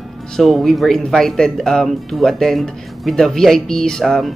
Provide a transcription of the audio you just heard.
So we were invited to attend with the VIPs.